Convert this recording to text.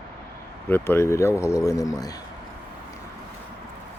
Вже перевіряв, голови немає.